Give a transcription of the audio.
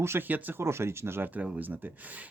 Шахед — це хороша річ, на жаль, треба визнати.